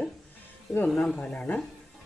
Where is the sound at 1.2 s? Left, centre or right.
Left.